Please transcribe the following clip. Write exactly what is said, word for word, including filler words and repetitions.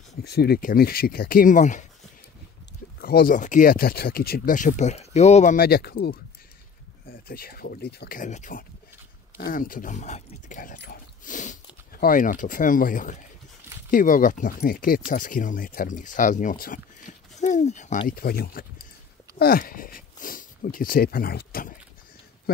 Még Szürike, Miksike kim van. Haza kietetve kicsit besöpör. Jó van, megyek. Hú. Lehet, hogy fordítva kellett volna. Nem tudom már, hogy mit kellett volna. Hajnaltól fenn vagyok. Hívogatnak még kétszáz kilométer, még száznyolcvan. Már itt vagyunk. Úgyhogy szépen aludtam.